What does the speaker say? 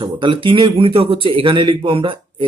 তাহলে 3-এর গুণিতক হচ্ছে এখানে লিখবো আমরা।